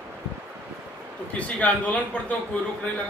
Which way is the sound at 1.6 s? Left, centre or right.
Centre.